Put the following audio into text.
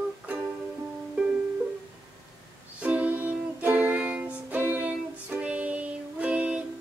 Cold. Sing, dance, and sway with.